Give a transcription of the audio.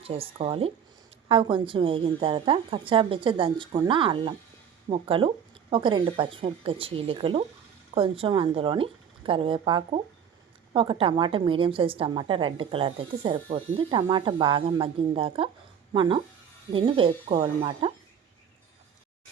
చేసుకోవాలి. అవి కొంచెం వేగిన తర్వాత కచ్చాబిచ్చ దంచుకున్న అల్లం ముక్కలు, ఒక 2 పచ్చిమిరపకాయ చీలికలు, కొంచెం అందులోని కరివేపాకు, ఒక టమాటా మీడియం సైజ్ టమాటా రెడ్ కలర్ అయితే సరిపోతుంది. టమాటా బాగా మగ్గిందాక మనం దీన్ని వేపుకోవాలన్నమాట.